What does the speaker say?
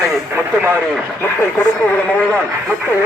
முத்துமாரி முத்தை கொடுப்பு மகள்தான் முத்தை.